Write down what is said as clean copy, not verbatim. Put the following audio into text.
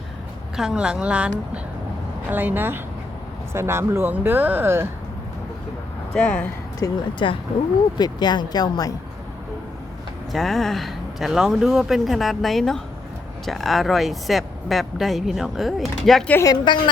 ข้างหลังร้านอะไรนะ สนามหลวงเด้อจ้าถึงแล้วจ้ะอู้เป็ดย่างเจ้าใหม่ จ้า จะลองดูว่าเป็นขนาดไหนเนาะจะอร่อยแซ่บแบบใดพี่น้องเอ้ยอยากจะเห็นตั้ง